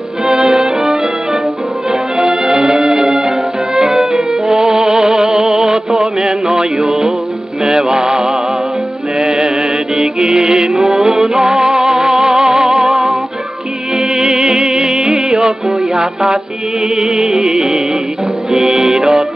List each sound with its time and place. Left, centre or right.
0.2 s music: centre
1.9 s music: right
4.6 s music: right
7.9 s mantra: right
9.2 s music: right
9.6 s mantra: centre
10.7 s music: centre